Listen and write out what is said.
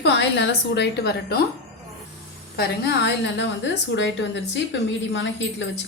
இப்போ ஆயில் நல்லா சூடாயிட்டு வரட்டும். பாருங்கள், ஆயில் நல்லா வந்து சூடாயிட்டு வந்துருச்சு. இப்போ மீடியமான ஹீட்டில் வச்சு.